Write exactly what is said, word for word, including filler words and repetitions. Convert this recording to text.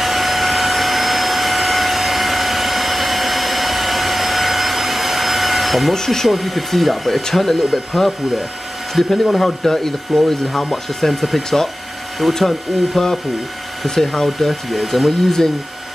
I'm not too sure if you could see that, but it turned a little bit purple there. So depending on how dirty the floor is and how much the sensor picks up, it will turn all purple to say how dirty it is. And we're using